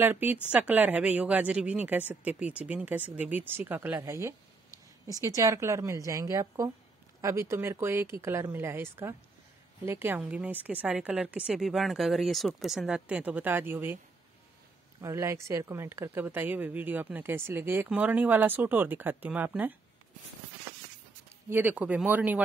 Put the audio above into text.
Colour peach सा colour है भाई, यो गाजरी भी नहीं कह सकते, पीच भी नहीं कह सकते, बीच सी का कलर है ये। इसके 4 कलर मिल जाएंगे आपको। अभी तो मेरे को एक ही कलर मिला है इसका, लेके आऊंगी मैं इसके सारे कलर। किसी भी बाण का अगर ये सूट पसंद आते हैं तो बता दियो भाई, और like share comment करके बताइए भाई वीडियो आपने कैसी लगी। एक मोरनी वाला सूट और दिखाती हूँ मैं आपने। ये देखो भाई मोरनी वाला।